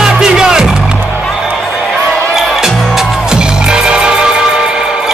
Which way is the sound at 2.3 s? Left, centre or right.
Centre.